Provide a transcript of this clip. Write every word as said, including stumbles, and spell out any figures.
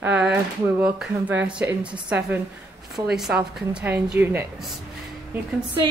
Uh, we will convert it into seven fully self-contained units. You can see.